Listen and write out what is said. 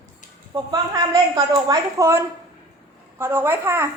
ปกป้องห้ามเล่นกอดอกไว้ทุกคน กอดอกไว้ค่ะ